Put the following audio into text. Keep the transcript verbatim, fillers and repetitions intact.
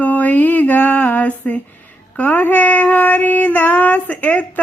કોઈ ગાશે. કહે હરિદાસ એ.